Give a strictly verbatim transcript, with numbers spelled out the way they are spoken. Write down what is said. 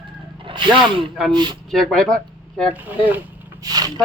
ย่ามอันแขกไปพระแขกไป